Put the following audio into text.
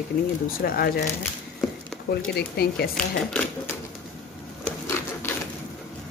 लेकिन ये दूसरा आ जाए है, खोल के देखते हैं कैसा है।